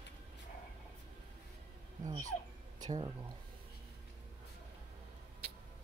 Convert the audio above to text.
That was terrible.